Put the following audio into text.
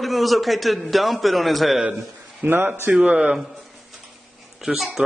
Him it was okay to dump it on his head, not to just throw.